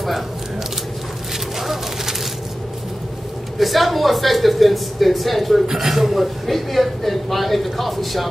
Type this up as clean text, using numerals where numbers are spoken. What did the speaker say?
Wow. Is that more effective than saying to someone, meet me at the coffee shop?